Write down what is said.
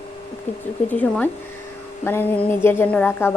কিছু কিছু সময় মানে নিজের জন্য রাখা।